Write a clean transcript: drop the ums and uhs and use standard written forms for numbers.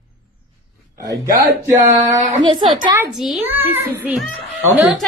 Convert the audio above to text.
I gotcha. No, so Taji, this is it. Okay. No.